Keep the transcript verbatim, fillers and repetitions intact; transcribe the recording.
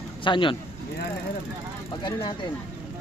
Saan yun? Hindi namin alam. Pag ano natin,